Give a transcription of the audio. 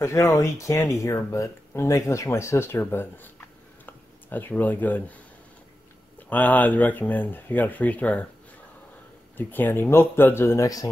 We don't really eat candy here, but I'm making this for my sister, but that's really good. I highly recommend if you got a freeze dryer, do candy. Milk Duds are the next thing.